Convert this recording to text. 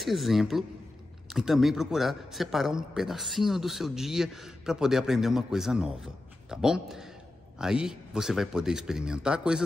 Exemplo e também procurar separar um pedacinho do seu dia para poder aprender uma coisa nova, tá bom? Aí você vai poder experimentar coisas.